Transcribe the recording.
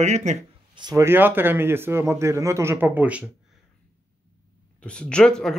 Габаритных, с вариаторами есть модели, но это уже побольше. То есть джет.